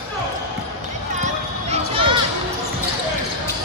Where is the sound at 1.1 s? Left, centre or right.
Centre.